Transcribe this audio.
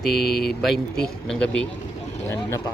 7:20 ng gabi. Ayan, napaka